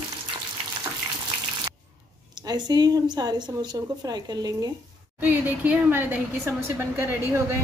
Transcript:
ऐसे ही हम सारे समोसों को फ्राई कर लेंगे। तो ये देखिए हमारे दही के समोसे बनकर रेडी हो गए।